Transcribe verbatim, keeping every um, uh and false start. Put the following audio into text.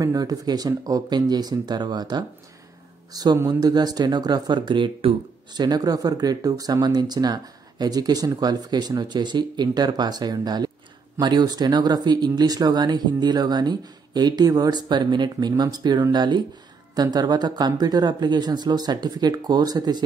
Notification open చేసిన తర్వాత so ముందుగా stenographer grade two stenographer grade టూకి సంబంధించిన ఎడ్యుకేషన్ క్వాలిఫికేషన్ వచ్చేసి ఇంటర్ పాస్ అయి ఉండాలి. మరియు స్టెనోగ్రఫీ ఇంగ్లీష్లో కానీ హిందీలో కానీ eighty words per minute minimum speed ఉండాలి. దాని తర్వాత కంప్యూటర్ అప్లికేషన్స్లో సర్టిఫికేట్ కోర్స్ అయితే.